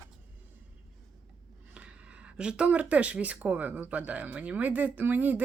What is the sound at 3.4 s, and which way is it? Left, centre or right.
Speech, right.